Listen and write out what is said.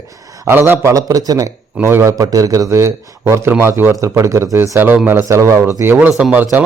அதில் தான் பல பிரச்சனை, நோய்வாய்ப்பட்டு இருக்கிறது, ஒருத்தர் மாற்றி ஒருத்தர் படுக்கிறது, செலவு மேலே செலவாகிறது, எவ்வளோ சம்பாதிச்சாலும்.